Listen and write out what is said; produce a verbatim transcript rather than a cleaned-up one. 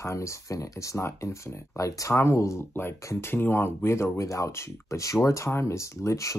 Time is finite. It's not infinite. Like, time will like continue on with or without you, but your time is literally